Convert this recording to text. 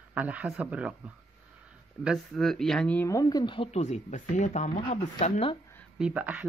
على حسب الرغبة، بس يعني ممكن تحطوا زيت، بس هي طعمها بالسمنة بيبقى أحلى.